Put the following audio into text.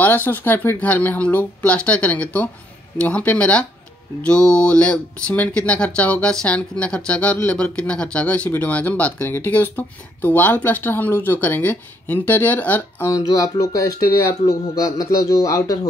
1200 square feet घर में हम लोग प्लास्टर करेंगे तो वहाँ पे मेरा जो सीमेंट कितना खर्चा होगा, सैंड कितना खर्चा होगा और लेबर कितना खर्चा होगा, इसी वीडियो में आज हम बात करेंगे। ठीक है दोस्तों, तो वॉल प्लास्टर हम लोग जो करेंगे इंटीरियर और जो आप लोग का एक्सटीरियर आप लोग होगा, मतलब जो आउटर।